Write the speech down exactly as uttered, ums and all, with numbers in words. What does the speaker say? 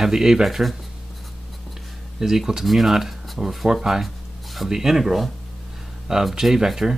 Have the A vector is equal to mu naught over four pi of the integral of j vector.